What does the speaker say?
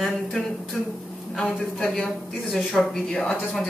And I wanted to tell you, this is a short video. I just wanted